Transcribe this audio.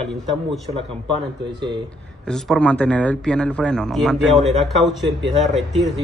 Calienta mucho la campana, entonces Eso es por mantener el pie en el freno, ¿no? Tiende a oler a caucho, empieza a derretirse.